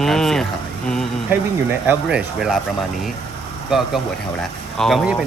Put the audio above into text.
การเสียหาย อืมอืม ให้วิ่งอยู่ใน average เวลาประมาณนี้ ก็หัวแถวแล้ว อ๋อ เราไม่จำเป็น